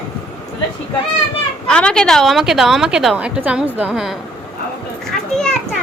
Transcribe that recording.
বলে ঠিক আছে। আমাকে দাও, আমাকে দাও, আমাকে দাও, একটা চামচ দাও। হ্যাঁ।